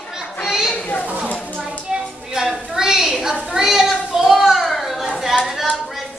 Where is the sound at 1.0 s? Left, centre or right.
Right.